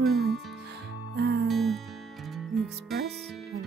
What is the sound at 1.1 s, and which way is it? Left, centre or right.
Music, right.